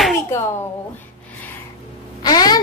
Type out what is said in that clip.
We go. And